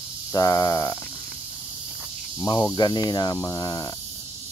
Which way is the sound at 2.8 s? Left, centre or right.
Left.